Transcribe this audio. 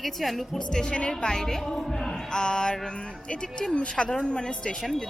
গেছি আনুপুর স্টেশনের বাইরে। আর এটি একটি সাধারণ মানে স্টেশন। যদি